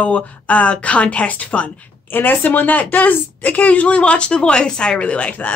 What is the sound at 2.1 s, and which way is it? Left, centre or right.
A woman's voice, left.